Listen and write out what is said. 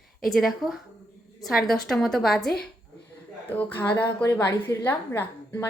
এই যে দেখো 10:30 মতো বাজে। তো খাওয়া দাওয়া করে বাড়ি ফিরলাম। রাত।